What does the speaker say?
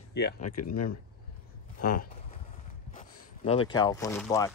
Yeah. I couldn't remember. Huh. Another California black.